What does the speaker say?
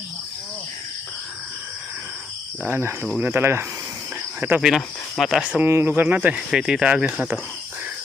Wala na, lubog na talaga. Ito, mataas tong lugar na to eh. Kay Tita Agnes na to.